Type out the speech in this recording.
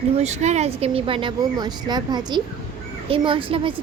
নমস্কার, আজকে আমি বানাবো মশলা ভাজি। এই মশলা ভাজি।